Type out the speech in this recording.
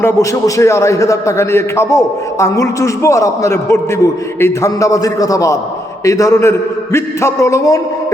আমরা বসে বসে 2500 টাকা নিয়ে খাবো, আঙুল চুষবো আর আপনারে ভোট দিব, এই ধান্দাবাজির কথা বাদ। এই ধরনের মিথ্যা প্রলোভন।